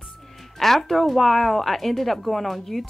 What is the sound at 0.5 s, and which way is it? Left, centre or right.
Speech, centre.